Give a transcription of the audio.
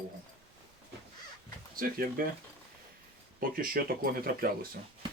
Цих якби поки що такого не траплялося.